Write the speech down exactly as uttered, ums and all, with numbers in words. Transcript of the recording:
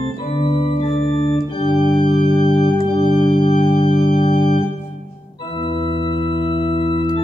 (no speech)